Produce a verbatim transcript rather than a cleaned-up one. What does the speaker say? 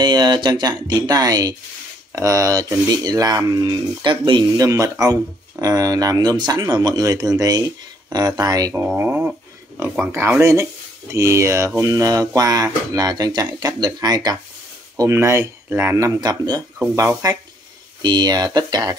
Trang trại Tín Tài uh, chuẩn bị làm các bình ngâm mật ong, uh, làm ngâm sẵn mà mọi người thường thấy uh, Tài có quảng cáo lên ấy. Thì uh, hôm qua là trang trại cắt được hai cặp, hôm nay là năm cặp nữa, không báo khách. Thì uh, tất cả.